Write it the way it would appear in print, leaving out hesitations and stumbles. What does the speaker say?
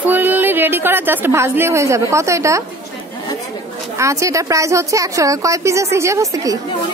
Fully ready করা, just ভাজলে হয়ে যাবে। কত এটা? আচ্ছা, এটা প্রাইস হচ্ছে 100 টাকা। কয় পিস আছে হিসাব আছে কি?